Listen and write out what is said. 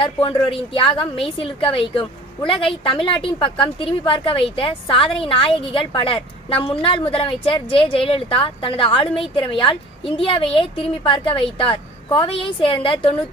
போன்றோரின் தியாகம் மெய்சிலிர்க்க வைக்கும். உலகை தமிழ்நாட்டின் பக்கம் திரும்பி பார்க்க வைத்த சாதனை நாயகிகள் பலர். நம் முன்னாள் முதலமைச்சர் ஜெயலலிதா தனது ஆளுமை திறமையால் இந்தியாவையே திரும்பி பார்க்க வைத்தார். கோவையை சேர்ந்த